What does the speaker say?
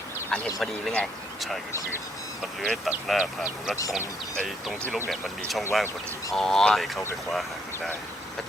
อันเห็นพอดีหรือไง ใช่ก็คือมันเลื้อยตัดหน้าผ่านแล้วตรงไอ้ตรงที่ลกเนี่ยมันมีช่องว่างพอดี อ๋อ ก็เลยเข้าไปคว้าหางมันได้ ก็